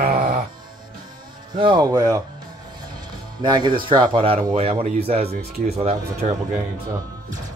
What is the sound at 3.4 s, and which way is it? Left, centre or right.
Speech, centre.